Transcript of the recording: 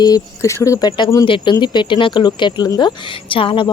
కృష్ణుడికి పెట్టకముందు ఎట్టుంది, పెట్టినాక లుక్ ఎట్లుందో చాలా.